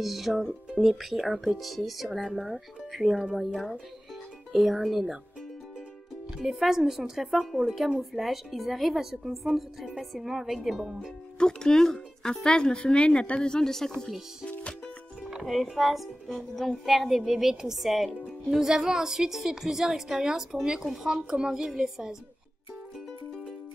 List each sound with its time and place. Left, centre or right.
0.0 s speech: centre
6.3 s a woman's voice: centre
11.3 s speech: centre
15.2 s a woman's voice: centre